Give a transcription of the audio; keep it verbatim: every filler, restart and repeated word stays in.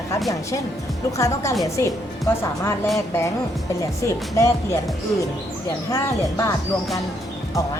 ครับ อย่างเช่น ลูกค้าต้องการเหรียญสิบ ก็สามารถแลกแบงค์เป็นเหรียญสิบ แลกเหรียญอื่น เหรียญห้า เหรียญบาทรวมกันออกมา